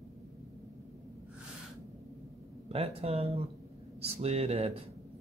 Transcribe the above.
That time slid at